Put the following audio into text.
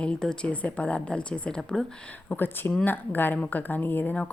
ఆయిల్తో చేసే పదార్థాలు చేసేటప్పుడు ఒక చిన్న గారె ముక్క కానీ ఏదైనా ఒక.